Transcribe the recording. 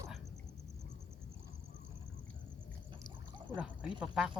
พูดอ่ะอันนี้ปลาปาก